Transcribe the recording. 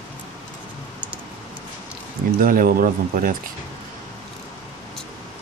И далее в обратном порядке.